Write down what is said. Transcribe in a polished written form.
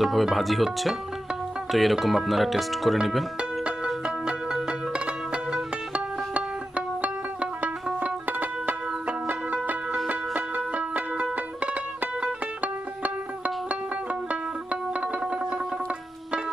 সুন্দরভাবে ভাজি হচ্ছে। তো এরকম আপনারা টেস্ট করে নেবেন।